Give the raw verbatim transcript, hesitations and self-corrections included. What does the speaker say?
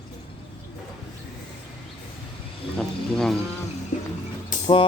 ครับพี่น้อง พอ